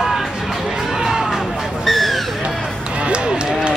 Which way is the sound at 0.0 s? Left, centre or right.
Centre.